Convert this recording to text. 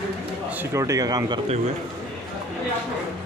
Security का काम करते हुए।